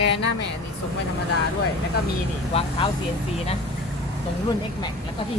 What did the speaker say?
หน้าแม่นี่ทรงไม่ธรรมดาด้วย แล้วก็มีนี่วางเท้า CNC นะ ตรงรุ่น X Max แล้วก็ที่